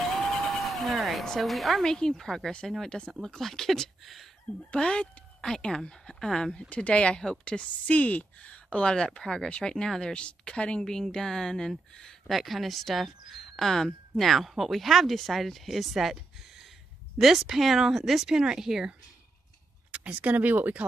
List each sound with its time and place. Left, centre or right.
0.2 s vehicle: centre
1.2 s a woman's voice: centre
1.9 s a woman's voice: centre
4.6 s a woman's voice: left
6.7 s speech: left
10.8 s speech: centre
12.3 s a woman's voice: centre
17.2 s a woman's voice: centre
18.3 s speech: centre
19.9 s speech: right